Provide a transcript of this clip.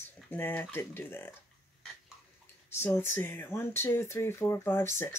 Nah, didn't do that. So let's see. I got 1, 2, 3, 4, 5, 6.